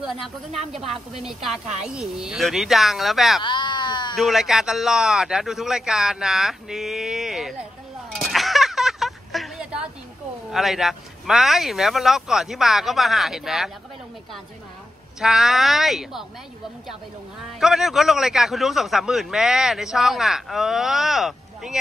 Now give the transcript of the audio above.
ผื่ออนาคตข้างหน้ามึงจะพากูไปอเมริกาขายหยี เดี๋ยวนี้ดังแล้วแบบ ดูรายการตลอดนะ ดูทุกรายการนะ นี่ ตลอดไม่จะทอดทิ้งกู อะไรนะ ไม่แม้ว่ารอบก่อนที่มาก็มาหาเห็นไหม แล้วก็ไปลงอเมริกาใช่ไหม ใช่ บอกแม่อยู่ว่ามึงจะเอาไปลงให้ ก็ไม่ได้ก็ลงรายการคุณลุง2-3 หมื่นแม่ในช่องอ่ะ เออ นี่ไง